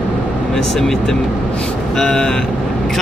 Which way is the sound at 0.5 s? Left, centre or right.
Centre.